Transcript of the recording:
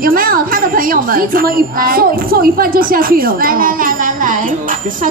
有没有他的朋友们？你怎么做一半就下去了？来来来来来。